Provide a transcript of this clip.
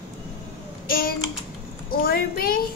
In orbe.